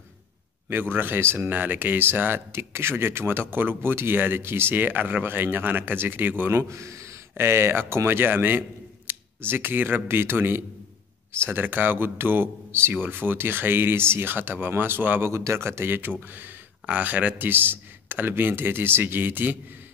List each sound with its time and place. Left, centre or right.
0.7 s speech: right
1.5 s speech: right
6.5 s speech: right
15.3 s speech: right